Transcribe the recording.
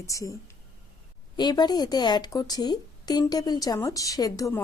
এবারে এতে অ্যাড করছি 3 টেবিল চামচ সেদ্ধ।